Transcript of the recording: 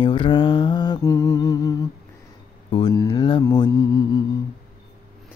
รัก อุ่นละมุน